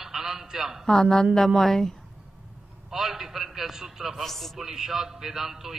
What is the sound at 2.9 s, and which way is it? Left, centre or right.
A man's voice, centre.